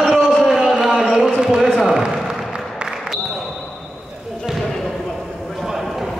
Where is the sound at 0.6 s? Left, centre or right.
Centre.